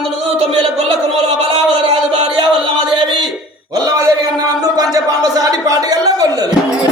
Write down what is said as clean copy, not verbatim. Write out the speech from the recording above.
9 గొల్ల కులంలో బలావద రాజు భార్య వల్లమదేవి. వల్లమదేవి అన్న పంచపాండ సాటి పాటిగల్ల గొల్లలు.